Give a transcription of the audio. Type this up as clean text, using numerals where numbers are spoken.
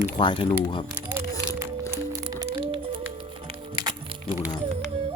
ควายธนูครับ ดูนะครับ